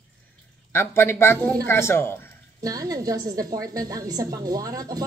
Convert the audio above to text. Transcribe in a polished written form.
Ang panibagong kaso. Na ng Justice Department ang isa pang warrant of